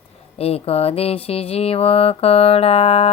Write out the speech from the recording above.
एक देशी जीव कडा.